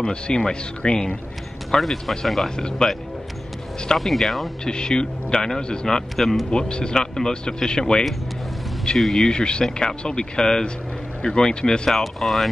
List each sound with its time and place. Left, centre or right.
0.0 s speech: left
1.7 s speech: centre
2.4 s speech: centre
4.0 s speech: centre
4.6 s speech: centre
6.1 s speech: centre
6.5 s speech: centre
12.0 s speech: centre